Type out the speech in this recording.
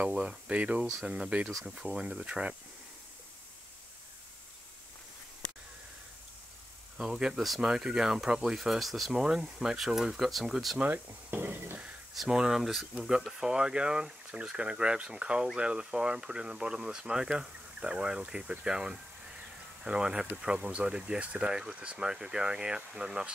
The beetles, and the beetles can fall into the trap. I'll get the smoker going properly first this morning, make sure we've got some good smoke. This morning we've got the fire going, so I'm just going to grab some coals out of the fire and put it in the bottom of the smoker. That way it'll keep it going and I won't have the problems I did yesterday with the smoker going out, not enough.